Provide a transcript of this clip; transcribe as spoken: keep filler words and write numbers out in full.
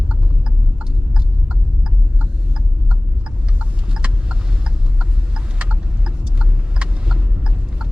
(no speech)